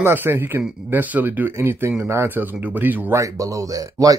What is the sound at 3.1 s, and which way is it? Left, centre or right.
Speech, right.